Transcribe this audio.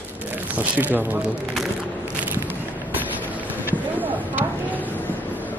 Oh, she got all them.